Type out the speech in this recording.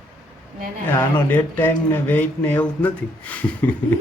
ના ના. આનો ડેટ ટાઈમ ને વેઇટ ને એવું જ નથી.